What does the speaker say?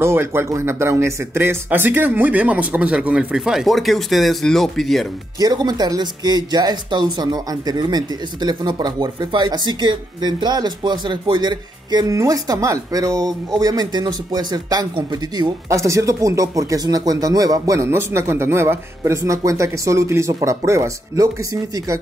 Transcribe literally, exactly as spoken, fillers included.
El Qualcomm Snapdragon S tres. Así que muy bien, vamos a comenzar con el Free Fire, porque ustedes lo pidieron. Quiero comentarles que ya he estado usando anteriormente este teléfono para jugar Free Fire, así que de entrada les puedo hacer spoiler que no está mal, pero obviamente no se puede ser tan competitivo hasta cierto punto porque es una cuenta nueva. Bueno, no es una cuenta nueva, pero es una cuenta que solo utilizo para pruebas, lo que significa